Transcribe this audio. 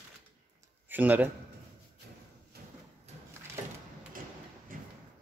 Şunları.